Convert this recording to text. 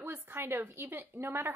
It was kind of, even no matter